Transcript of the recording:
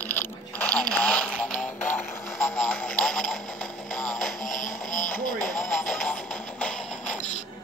Watch your hand. Warrior.